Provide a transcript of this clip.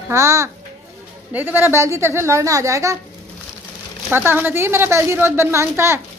हाँ, नहीं तो मेरा बैलजी तेरे से लड़ना आ जाएगा। पता होना चाहिए मेरा बैलजी रोज बन मांगता है।